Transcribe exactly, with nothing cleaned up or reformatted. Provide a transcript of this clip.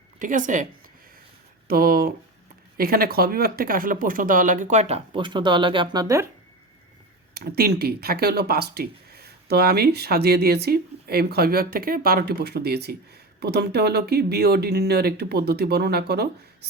ঠিক আছে? তো এখানে খ বিভাগ থেকে আসলে প্রশ্ন দেওয়া লাগে কয়টা? প্রশ্ন দেওয়া লাগে আপনাদের তিনটি, থাকে হলো পাঁচটি। তো আমি সাজিয়ে দিয়েছি, এই খ বিভাগ থেকে বারোটি প্রশ্ন দিয়েছি। প্রথমটা হলো কি, বিওডি নির্ণয়ের একটি পদ্ধতি বর্ণনা করো।